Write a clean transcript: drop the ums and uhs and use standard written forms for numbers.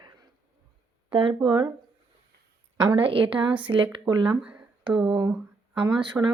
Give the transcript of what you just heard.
তারপর আমরা এটা সিলেক্ট করলাম। তো আমার সোনা।